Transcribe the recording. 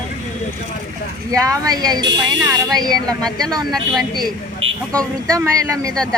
55 పైన 60 ఏళ్ళ మధ్యలో ఉన్నటువంటి ఒక వృద్ధ మహిళ మీద.